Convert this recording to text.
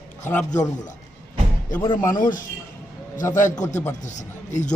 খারাপ জলগুলা। এবারে মানুষ যাতায়াত করতে পারতেছে না এই।